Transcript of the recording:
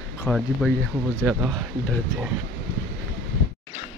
खारजी भाई हैं वो ज़्यादा डरते हैं।